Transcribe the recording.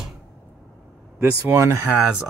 This one has